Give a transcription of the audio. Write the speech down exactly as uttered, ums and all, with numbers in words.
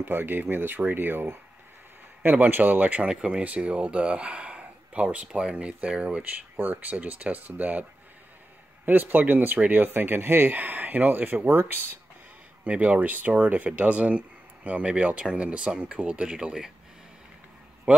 Grandpa gave me this radio and a bunch of other electronic equipment. You see the old uh, power supply underneath there, which works. I just tested that. I just plugged in this radio thinking, hey, you know, if it works, maybe I'll restore it. If it doesn't, well, maybe I'll turn it into something cool digitally. Well,